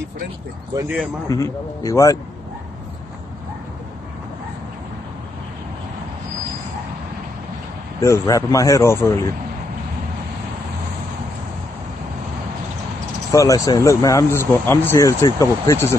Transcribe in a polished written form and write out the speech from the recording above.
Frente. Buen día, hermano. Igual. They was rapping my head off earlier. Felt like saying, look, man, I'm just here to take a couple pictures and